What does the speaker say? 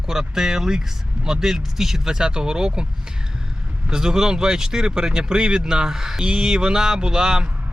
Acura TLX, модель 2020 року. З двигуном 2.4, передньопривідна. І вона була.